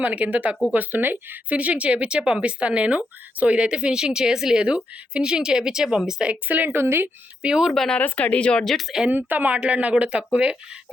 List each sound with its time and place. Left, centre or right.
0.0 s speech: right
1.5 s speech: right
6.5 s speech: right
6.7 s a woman's voice: right
7.4 s speech: centre
7.7 s speech: centre
7.9 s speech: left
8.6 s speech: centre
9.0 s speech: right
9.6 s speech: right